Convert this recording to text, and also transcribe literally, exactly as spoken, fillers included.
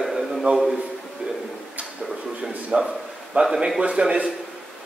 I don't know if the, the resolution is enough. But the main question is,